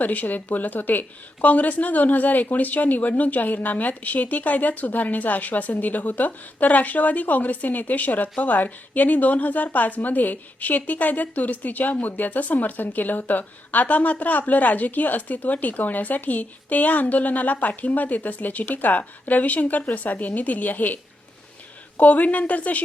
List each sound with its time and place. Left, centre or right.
0.0 s a woman's voice: left